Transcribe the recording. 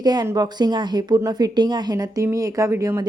काही अनबॉक्सिंग आहे, पूर्ण फिटिंग आहे ना, ती मी एका व्हिडिओमध्ये.